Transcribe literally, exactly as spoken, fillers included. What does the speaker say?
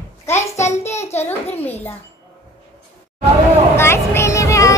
Guys चलते हैं, चलो फिर मेला। गाइस मेले में आ।